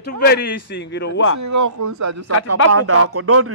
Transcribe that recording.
Tuva eri Isingiro wa? Singa okunsanyusa Kati kapanda ako, don't.